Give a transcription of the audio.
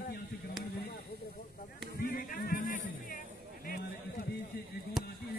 ऐतिहासिक ग्राउंड में हीरो बनने के लिए और इसी बीच एक गोल आती है।